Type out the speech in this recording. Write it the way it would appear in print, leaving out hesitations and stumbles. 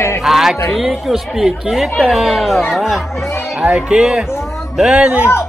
Aqui que os piqui estão, ó. Aqui, Dani.